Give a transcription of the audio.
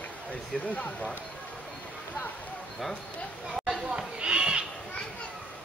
A jest jeden czy dwa? Dwa?